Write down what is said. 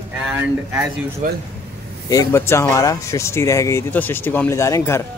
And as usual एक बच्चा हमारा सृष्टि रह गई थी, तो सृष्टि को हम ले जा रहे हैं घर।